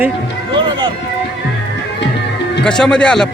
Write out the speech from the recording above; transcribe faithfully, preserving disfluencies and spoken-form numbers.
कशामध्ये आला?